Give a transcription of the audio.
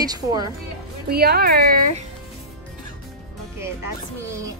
Page 4. We are. Okay, that's me.